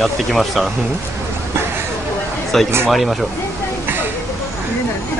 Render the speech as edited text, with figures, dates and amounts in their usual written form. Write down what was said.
やってきました。さあ、参りましょう。